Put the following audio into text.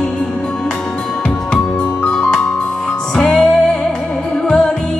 세월이.